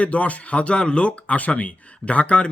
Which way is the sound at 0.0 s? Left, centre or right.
Left.